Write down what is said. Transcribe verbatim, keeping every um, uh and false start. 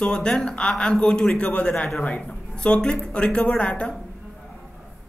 So then I am going to recover the data right now. So click recover data.